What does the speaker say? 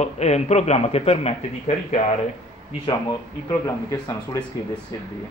È un programma che permette di caricare, diciamo, i programmi che stanno sulle schede SD.